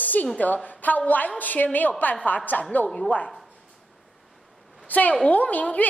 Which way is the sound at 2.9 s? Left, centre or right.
Left.